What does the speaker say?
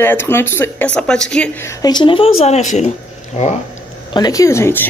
Elétrico não, essa parte aqui a gente nem vai usar, né, filho? Ó. Olha aqui, gente.